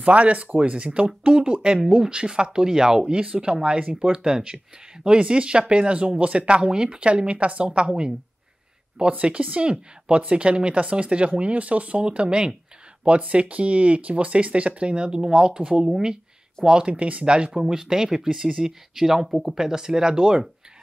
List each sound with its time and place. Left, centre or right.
0.0 s speech: right; by 3.1 s centre
3.1 s speech: right
9.0 s speech: right
16.9 s speech: right